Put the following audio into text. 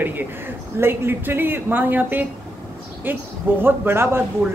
है। Like literally माँ यहाँ पे एक बहुत बड़ा बात बोल।